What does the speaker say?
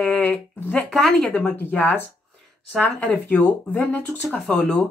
Κάνει για ντεμακιγιάζ, σαν review, δεν έτσουξε καθόλου.